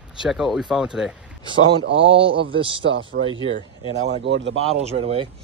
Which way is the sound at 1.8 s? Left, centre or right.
Right.